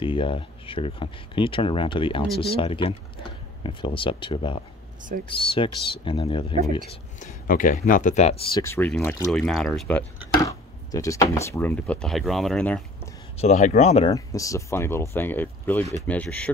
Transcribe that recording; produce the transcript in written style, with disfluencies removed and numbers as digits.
The sugar content. Can you turn it around to the ounces side again? And fill this up to about 6. 6, and then the other thing will be okay. Not that that 6 reading like really matters, but that just gives me some room to put the hygrometer in there. So the hygrometer, this is a funny little thing. It measures sugar.